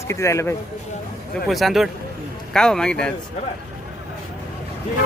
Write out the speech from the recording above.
किती जायला पाहिजे? फुल चांदवड का हो मागितलं आज?